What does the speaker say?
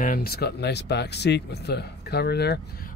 And it's got a nice back seat with the cover there.